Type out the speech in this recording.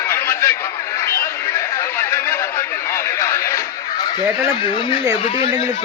കേട്ടല്ല, ഭൂമിയിൽ എവിടെയുണ്ടെങ്കിലും.